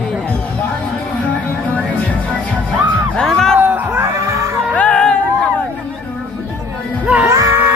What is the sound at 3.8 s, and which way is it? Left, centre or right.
Music, right.